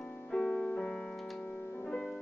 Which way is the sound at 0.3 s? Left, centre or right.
Centre.